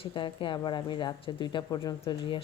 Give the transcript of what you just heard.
সেটাকে আবার আমি রাত্রে 2টা পর্যন্ত।